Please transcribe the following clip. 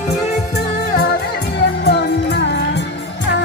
เสื้อเวียนวนมา